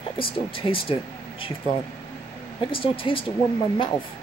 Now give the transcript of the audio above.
I can still taste it, she thought. I can still taste the worm in my mouth.